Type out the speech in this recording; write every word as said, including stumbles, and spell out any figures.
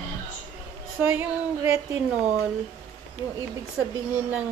So, yung retinol, yung ibig sabihin ng